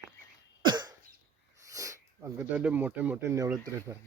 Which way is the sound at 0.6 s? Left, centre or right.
Centre.